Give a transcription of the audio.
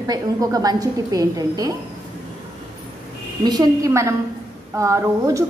ఇంకొక మంచి టిప్ ఏంటంటే, మిషన్కి మనం రోజు